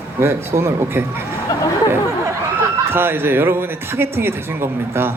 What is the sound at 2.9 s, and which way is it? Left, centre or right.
A man's voice, right.